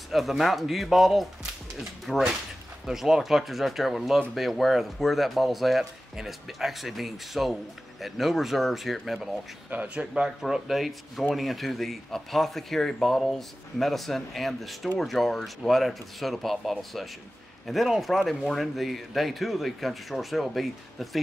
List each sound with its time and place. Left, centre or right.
0.1 s speech: centre
9.7 s speech: centre
10.4 s speech: centre